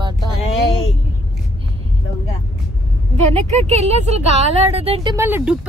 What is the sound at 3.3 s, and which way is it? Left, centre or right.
Speech, centre.